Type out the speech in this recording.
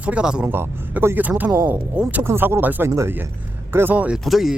소리가 나서 그런가. 그러니까 이게 잘못하면 엄청 큰 사고로 날 수가 있는 거예요, 이게. 그래서 도저히.